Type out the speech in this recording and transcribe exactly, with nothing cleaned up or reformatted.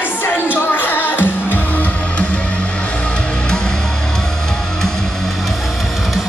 Send your head.